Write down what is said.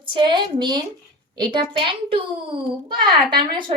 হচ্ছে মেন এটা প্যান্টু। বা তার মানে।